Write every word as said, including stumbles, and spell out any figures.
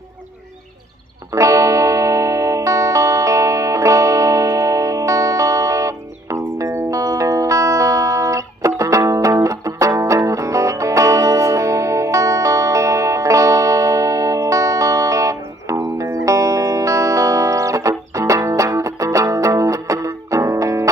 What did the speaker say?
(no speech)